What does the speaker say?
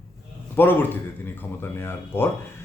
পরবর্তীতে তিনি ক্ষমতা নেওয়ার পর।